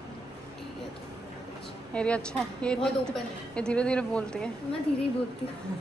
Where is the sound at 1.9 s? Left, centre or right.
Centre.